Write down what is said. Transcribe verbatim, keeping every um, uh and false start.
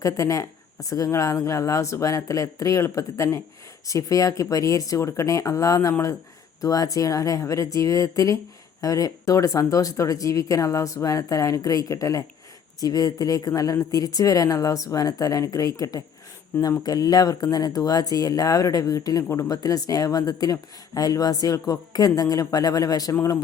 ഒക്കെ തന്നെ അസുഖങ്ങളാണെങ്കിൽ അള്ളാഹു സുബ്ഹാനഹു എത്രയും എളുപ്പത്തിൽ തന്നെ ശിഫയാക്കി പരിഹരിച്ച് കൊടുക്കണേ അള്ളാഹു. നമ്മൾ ദുആ ചെയ്യണം അല്ലേ? അവരുടെ ജീവിതത്തിൽ അവരെ തോടെ സന്തോഷത്തോടെ ജീവിക്കാൻ അള്ളാഹു സുബ്ഹാനഹു അനുഗ്രഹിക്കട്ടെ അല്ലേ? ജീവിതത്തിലേക്ക് നല്ലോണം തിരിച്ചു വരാൻ അള്ളാഹു സുബ്ഹാനഹു അനുഗ്രഹിക്കട്ടെ. നമുക്കെല്ലാവർക്കും തന്നെ ദുആ ചെയ്യുക. എല്ലാവരുടെ വീട്ടിലും കുടുംബത്തിലും സ്നേഹബന്ധത്തിലും അയൽവാസികൾക്കും ഒക്കെ എന്തെങ്കിലും പല പല വിഷമങ്ങളും.